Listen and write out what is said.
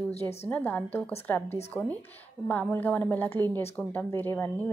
Use చేస్తున్నా. దాంతో ఒక స్క్రబ్ తీసుకొని మామూలుగా మనం ఎలా క్లీన్ చేసుకుంటాం వేరేవన్నీ.